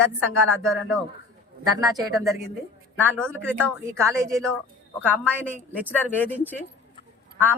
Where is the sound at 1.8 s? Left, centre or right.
Centre.